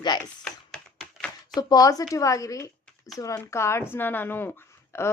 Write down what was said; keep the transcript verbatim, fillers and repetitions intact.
Guys. So positive ಆಗಿರಿ. So ನನ್ನ ಕಾರ್ಡ್ಸ್ನ ನಾನು.